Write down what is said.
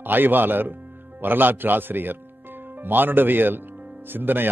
ஆய்வாளர், வரலாற்று ஆசிரியர், மானுடவியல் சிந்தனை.